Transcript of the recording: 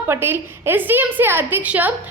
Patel, SDMC ಅಧ್ಯಕ್ಷ.